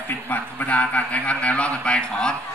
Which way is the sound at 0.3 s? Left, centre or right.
Left.